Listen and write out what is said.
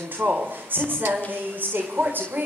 Control. Since then, the state courts agreed.